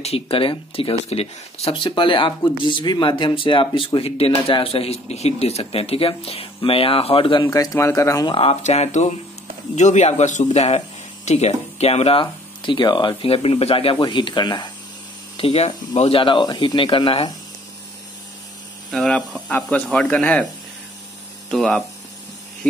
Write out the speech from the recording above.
ठीक करें, ठीक है। उसके लिए तो सबसे पहले आपको जिस भी माध्यम से आप इसको हिट देना चाहें उसे हिट दे सकते हैं, ठीक है। मैं यहाँ हॉट गन का इस्तेमाल कर रहा हूँ, आप चाहें तो जो भी आपका सुविधा है, ठीक है, कैमरा, ठीक है, और फिंगरप्रिंट बचा के आपको हिट करना है, ठीक है। बहुत ज़्यादा हिट नहीं करना है। अगर आपके पास हॉट गन है तो आप।